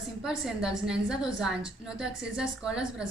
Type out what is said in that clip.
5% dels nens de 2 anys no té accés a escoles.